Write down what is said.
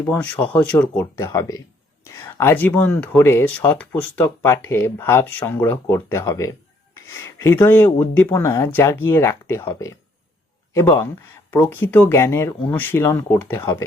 জীবন সহচর করতে হবে। আজীবন ধরে সৎপুস্তক পাঠে ভাব সংগ্রহ করতে হবে। হৃদয়ে উদ্দীপনা জাগিয়ে রাখতে হবে এবং প্রকৃত জ্ঞানের অনুশীলন করতে হবে।